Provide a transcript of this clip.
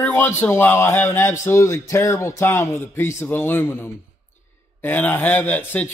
Every once in a while I have an absolutely terrible time with a piece of aluminum, and I have that situation.